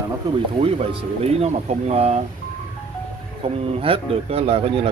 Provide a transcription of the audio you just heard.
Nó cứ bị thúi vậy, xử lý nó mà không hết được là coi như là.